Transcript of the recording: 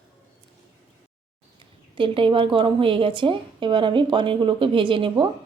তেলটা এবার গরম হয়ে গেছে। এবার আমি পনিরগুলোকে ভেজে নেব।